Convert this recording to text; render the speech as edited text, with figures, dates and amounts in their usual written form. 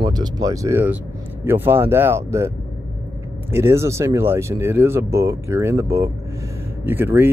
What this place is, you'll find out that it is a simulation. It is a book. You're in the book. You could read.